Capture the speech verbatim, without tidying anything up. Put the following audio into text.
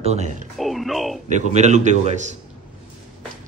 हटो ना यार। Oh no! देखो मेरा लुक देखो गाइस।